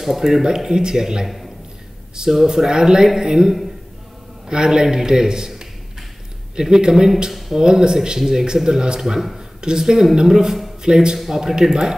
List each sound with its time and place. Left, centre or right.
0.0 s speech: centre
6.5 s speech: centre